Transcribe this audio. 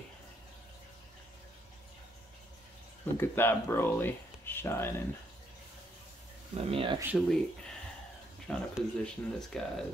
Look at that Broly shining. Let me actually, I'm trying to position this guy.